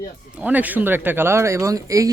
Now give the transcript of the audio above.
অনেক সুন্দর একটা কালার। এবং এই